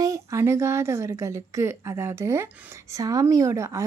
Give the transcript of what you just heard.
அணுகாதவர்களுக்கு, அதாவது சாமியோட.